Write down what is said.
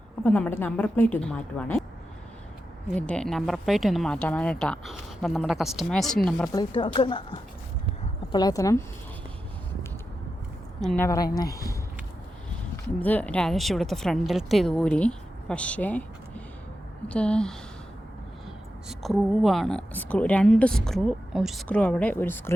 അപ്പം നമ്മുടെ number plate ഒന്ന് മാറ്റുവാണ്. ഇതിന്റെ നമ്പർ പ്ലേറ്റ് ഒന്ന് മാറ്റാൻ വേണ്ടിയിട്ടാണ്. അപ്പം നമ്മുടെ customised number plate ആക്കുന്ന അപ്പോഴത്തേനും എന്നാ പറയുന്നത്, ഇത് രാജേഷ് ഇവിടുത്തെ ഫ്രണ്ടിലത്തെ ഇത് ഊരി. പക്ഷേ ഇത് സ്ക്രൂവാണ്. സ്ക്രൂ, രണ്ട് സ്ക്രൂ, ഒരു സ്ക്രൂ അവിടെ, ഒരു സ്ക്രൂ.